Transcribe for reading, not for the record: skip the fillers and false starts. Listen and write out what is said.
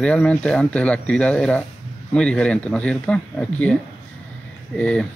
Realmente antes la actividad era muy diferente, ¿no es cierto? Aquí.